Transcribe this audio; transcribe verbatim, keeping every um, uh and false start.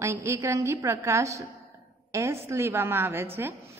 અહીં એકરંગી પ્રકાશ એસ લેવામાં આવે છે.